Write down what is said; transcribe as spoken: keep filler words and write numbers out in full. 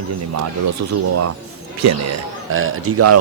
ကျင်တွေမှာတော်တော်ဆိုးဆိုးဝါးဝါးဖြစ်နေတယ်။အဲအဓိကတော့